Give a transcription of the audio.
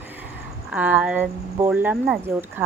আর বললাম না যে ওর।